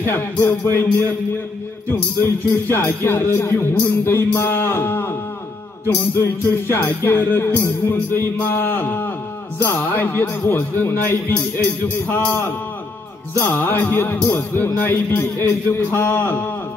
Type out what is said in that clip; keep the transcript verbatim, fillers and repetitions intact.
ہٮ۪کہٕ بہٕ ؤنِتھ تِہُنٛدُے چھُ شاگرد یِہُنٛدُے مال، تِہُنٛدُے چھُ شاگرد تِہُنٛدُے مال۔ زاہد بوزنَے بی أزیُک حال، زاہد بوزنَے بی أزیُک حال۔